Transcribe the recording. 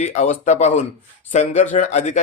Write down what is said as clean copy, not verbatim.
अवस्था पाहून संघर्षण अधिकारी.